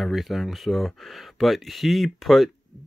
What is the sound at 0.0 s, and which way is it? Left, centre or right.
Speech, centre.